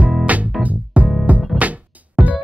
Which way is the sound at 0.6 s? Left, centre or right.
Right.